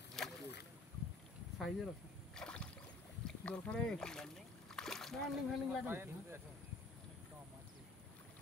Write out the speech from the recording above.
সাইজের আছে। জলখারে ল্যান্ডিং ফ্যান্ডিং লাগে।